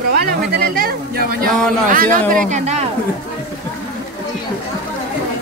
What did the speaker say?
Probalo, métele el dedo. No, no, sí, pero es que andaba.